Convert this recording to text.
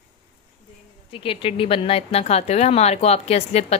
Sophisticated नहीं बनना इतना खाते हुए, हमारे को आपकी असलियत पता।